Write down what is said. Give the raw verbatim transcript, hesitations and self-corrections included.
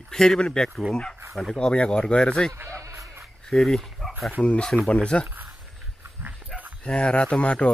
फेरि पनि back to home भनेको अब यहाँ घर गएर चाहिँ फेरि काठमाडौँ निस्किनु पर्ने छ। यहाँ रातो माटो।